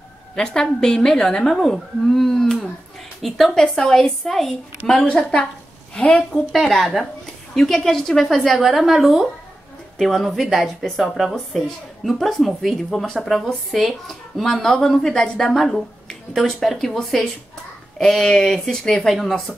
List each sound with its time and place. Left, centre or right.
0.4 s a woman's voice: centre
4.8 s a woman's voice: centre
6.5 s a woman's voice: centre